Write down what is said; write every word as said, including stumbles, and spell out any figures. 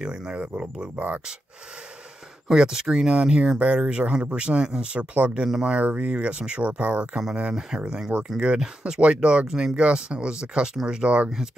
Ceiling there, that little blue box. We got the screen on here. Batteries are a hundred percent, and they're plugged into my R V. We got some shore power coming in. Everything working good. This white dog's named Gus. That was the customer's dog. It's